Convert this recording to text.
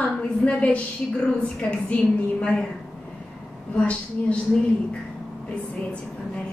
Знобящий грудь, как зимние моря, ваш нежный лик при свете фонаря.